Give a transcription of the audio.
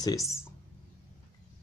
Ses.